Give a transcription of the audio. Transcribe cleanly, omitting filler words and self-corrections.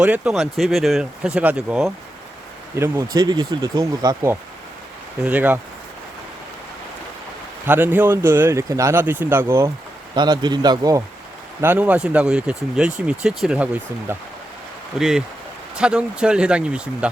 오랫동안 재배를 하셔가지고 이런 부분 재배 기술도 좋은 것 같고, 그래서 제가 다른 회원들 이렇게 나눠 드신다고, 나눠 드린다고, 나눔 하신다고 이렇게 지금 열심히 채취를 하고 있습니다. 우리 차종철 회장님이십니다.